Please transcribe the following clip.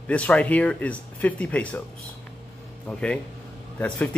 This right here is 50 pesos. Okay, that's 50